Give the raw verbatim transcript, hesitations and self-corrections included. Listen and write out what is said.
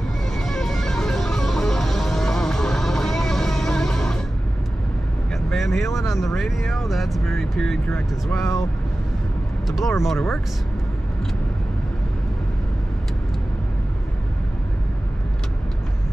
Got Van Halen on the radio. That's very period correct as well. The blower motor works.